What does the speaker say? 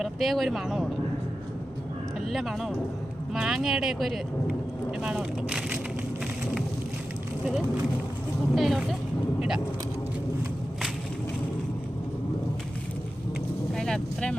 പ്രത്യേക ഒരു മണമാണ്, നല്ല മണമാണ്. മാങ്ങയുടെയൊക്കെ ഒരു മണമുണ്ട്. ഇത് ഈ കുട്ടയിലോട്ട് ഇടാം. അതിൽ അത്രയും.